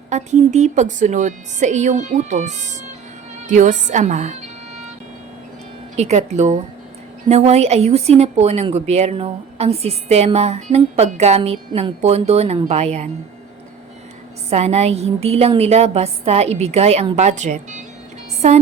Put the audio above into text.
At hindi pagsunod sa iyong utos, Diyos Ama. Ikatlo, naway ayusin na po ng gobyerno ang sistema ng paggamit ng pondo ng bayan. Sana'y hindi lang nila basta ibigay ang budget. Sana